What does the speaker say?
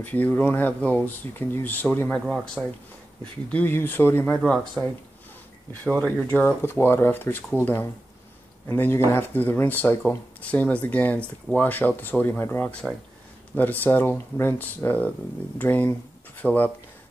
If you don't have those, you can use sodium hydroxide. If you do use sodium hydroxide, you fill your jar up with water after it's cooled down, and then you're going to have to do the rinse cycle, same as the GANS, to wash out the sodium hydroxide. Let it settle, rinse, drain, fill up.